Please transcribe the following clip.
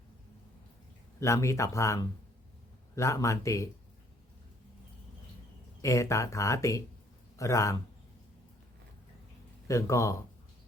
ละมิตพัง ละมันติ เอตถาติ ราง ซึ่งก็